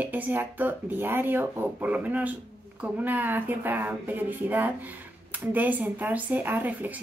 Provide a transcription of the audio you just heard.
Ese acto diario, o por lo menos con una cierta periodicidad, de sentarse a reflexionar.